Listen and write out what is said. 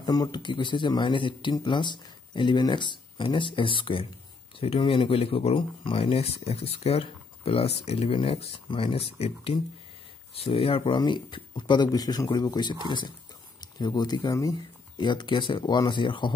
নম্বৰটো কি কৈছে যে -18 plus 11x minus x square। সেইটো আমি এনেকৈ লিখিব পাৰোঁ, minus x square plus 11x minus 18। So ইয়াৰ পৰা আমি উৎপাদক বিশ্লেষণ কৰিব কৈছে, ঠিক আছে। গতিকে আমি ইয়াত কি আছে? ওৱান আছে, ইয়াৰ সহগ।